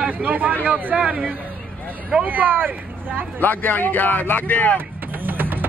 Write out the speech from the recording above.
Nobody outside of you. Nobody. Exactly. Lock down, you guys. Lock down.